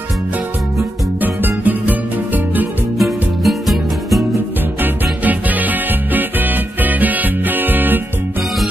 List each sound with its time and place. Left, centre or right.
1.2 s music: right
3.0 s music: centre
4.8 s music: right